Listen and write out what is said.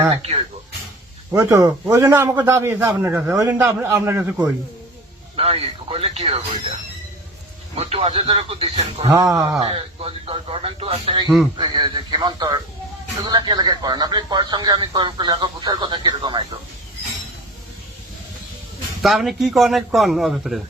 হ্যাঁ। কি হইব? ওই তো, ওই জন্য আমাকে দাবি আছে আপনার কাছে, ওই জন্য আপনার কাছে কই। না, কইলে কি হইব? এটা ভোটটো অজেদরকো দিছেন। হ্যাঁ। গভর্নমেন্টটো আছে হিমন্তর, এগুলা কেনেকে করেন আপনি? কর সঙ্গে আমি করলে আকৌ ভোটের কথা কিরকম আইলো? তা আপনি কি কন কন অযত্রে।